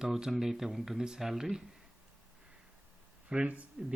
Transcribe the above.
అయితే ఉంటుంది salary. Friends.